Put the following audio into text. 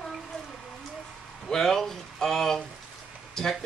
Well, technically.